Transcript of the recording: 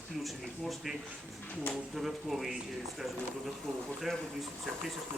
Включені кошти у додатковий, скажімо, додаткову потребу 250 тисяч на